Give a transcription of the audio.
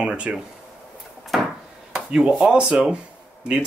Or two. You will also need